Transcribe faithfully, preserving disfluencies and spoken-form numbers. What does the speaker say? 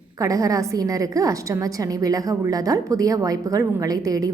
கடகராசியினருக்கு அஷ்டம சனி விலக உள்ளதால் புதிய வாய்ப்புகள் உங்களை தேடி.